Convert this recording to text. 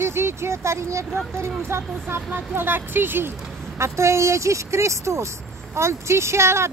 Říct, že je tady někdo, který už za to zaplatil na kříži. A to je Ježíš Kristus. On přišel, aby